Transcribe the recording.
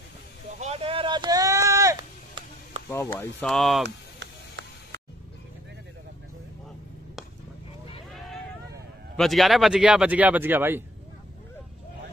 वाह भाई साहब, बच गया रे, बच गया, बच गया, बच गया भाई।